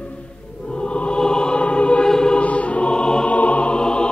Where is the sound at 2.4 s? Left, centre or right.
Left.